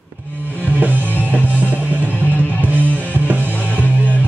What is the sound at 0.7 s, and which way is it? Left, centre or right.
Music, right.